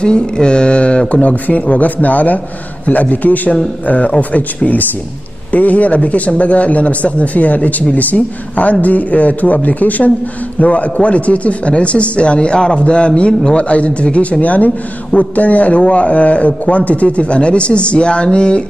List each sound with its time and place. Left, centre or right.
0.0 s a man's voice: left
1.3 s speech: left
5.5 s a man's voice: left
14.4 s a man's voice: left